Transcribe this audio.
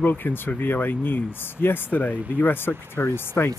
Wilkins for VOA News. Yesterday, the US Secretary of State